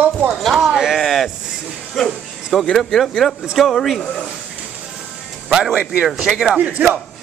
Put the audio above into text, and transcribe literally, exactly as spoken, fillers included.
Go for it. Nice. Yes. Let's go. Get up, get up, get up. Let's go. Hurry. Right away, Peter. Shake it off. Let's go.